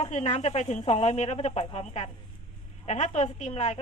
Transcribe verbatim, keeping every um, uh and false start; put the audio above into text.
ก็คือน้ำจะไปถึง สองร้อย เมตร แล้วมันจะปล่อยพร้อมกัน แต่ถ้าตัว streamline